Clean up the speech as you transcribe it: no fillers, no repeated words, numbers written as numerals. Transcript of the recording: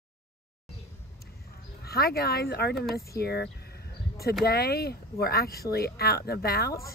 Hi guys, Artemis here. Today we're actually out and about.